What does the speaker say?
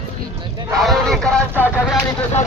धारोलीकरांचा जव्या आणि त्याचा.